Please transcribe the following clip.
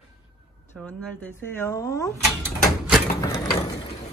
좋은 날 되세요.